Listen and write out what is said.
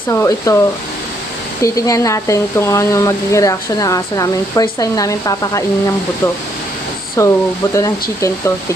So, ito, titingnan natin kung ano magiging reaction ng aso namin. First time namin papakainin ng buto. So, buto ng chicken to.